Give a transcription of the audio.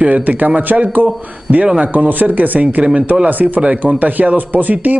De Tecamachalco dieron a conocer que se incrementó la cifra de contagiados positivos.